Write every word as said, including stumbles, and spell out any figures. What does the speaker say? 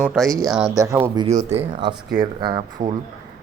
ওটাই দেখাবো ভিডিওতে আজকের ফুল।